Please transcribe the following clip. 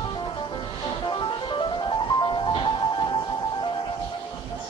(no speech)